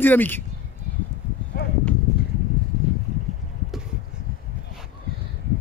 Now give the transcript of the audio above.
Dynamique.